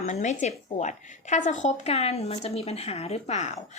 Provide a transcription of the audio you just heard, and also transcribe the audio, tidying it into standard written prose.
มันไม่เจ็บปวด ถ้าจะคบกันมันจะมีปัญหาหรือเปล่า